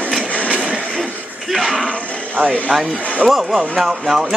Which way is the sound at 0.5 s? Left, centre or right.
Right.